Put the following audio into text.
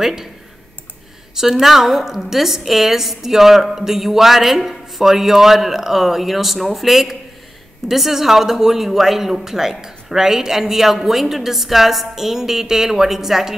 It. So now this is the URL for your Snowflake. This is how the whole UI look like, right? And we are going to discuss in detail what exactly